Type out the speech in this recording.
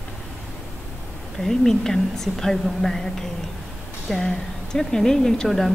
OK មានកាន់សៀវភៅផងដែរ។ OK ចាអញ្ចឹងថ្ងៃនេះយើងចូលដល់